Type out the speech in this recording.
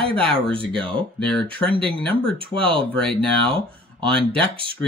Hours ago. They're trending number 12 right now on Dexscreen.